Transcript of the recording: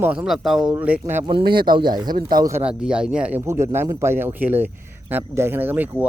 เหมาะสำหรับเตาเล็กนะครับ มันไม่ใช่เตาใหญ่ ถ้าเป็นเตาขนาดใหญ่ๆเนี่ยอย่างพวกหยดน้ำขึ้นไปเนี่ยโอเคเลยนะครับใหญ่ขนาดก็ไม่กลัว